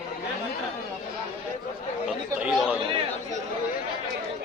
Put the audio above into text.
15 ಒಳಗೆ.